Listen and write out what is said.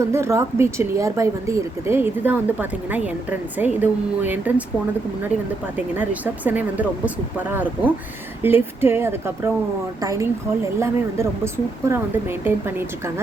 வந்து rock beach nearby வந்து இருக்குது. இதுதான் வந்து பார்த்தீங்கன்னா என்ட்ரன்ஸு. இது என்ட்ரன்ஸ் போனதுக்கு முன்னாடி வந்து பார்த்தீங்கன்னா ரிசப்ஷனே வந்து ரொம்ப சூப்பராக இருக்கும். லிஃப்ட்டு, அதுக்கப்புறம் டைனிங் ஹால் எல்லாமே வந்து ரொம்ப சூப்பராக வந்து மெயின்டைன் பண்ணிகிட்ருக்காங்க.